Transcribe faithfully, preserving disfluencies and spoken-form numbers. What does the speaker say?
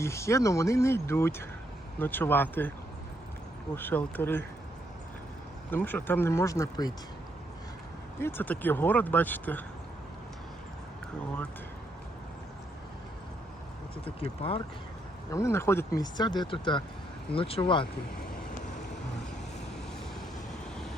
Їх є, але вони не йдуть ночувати у шелтери, тому що там не можна пити. І це такий город, бачите. От. Це такий парк. І вони знаходять місця, де тут а, ночувати.